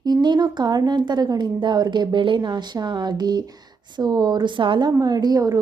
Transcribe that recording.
ಇನ್ನೇನೋ ಕಾರಣಾಂತರಗಳಿಂದ ಅವ್ರಿಗೆ ಬೆಳೆ ನಾಶ ಆಗಿ, ಸೊ ಅವರು ಸಾಲ ಮಾಡಿ ಅವರು.